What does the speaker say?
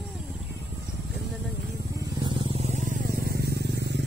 Ganda ng ibon. Wow.